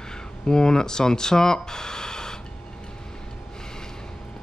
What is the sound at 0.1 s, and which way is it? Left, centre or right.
Speech, left.